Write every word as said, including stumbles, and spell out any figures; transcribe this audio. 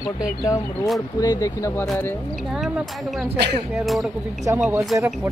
Photo एकदम road पुरै देखिन पर्यो अरे। कहाँमा पाएको मान्छे यहाँ रोडको बिचमा बसेर।